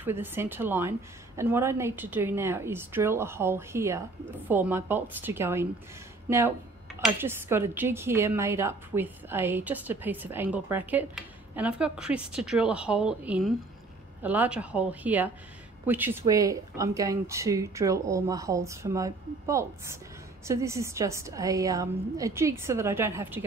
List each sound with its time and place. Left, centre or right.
0.0 s speech: centre